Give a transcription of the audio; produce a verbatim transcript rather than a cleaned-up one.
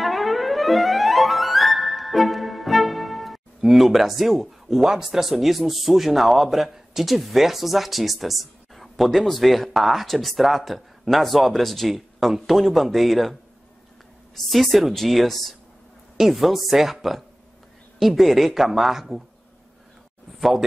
No Brasil, o abstracionismo surge na obra de diversos artistas. Podemos ver a arte abstrata nas obras de Antônio Bandeira, Cícero Dias, Ivan Serpa, Iberê Camargo, Valdemar.